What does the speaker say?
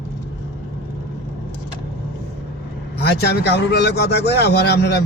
আচ্ছা, আমি কামরুল কথা কই আবার আপনারা।